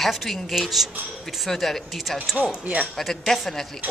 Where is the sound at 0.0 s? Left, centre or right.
Centre.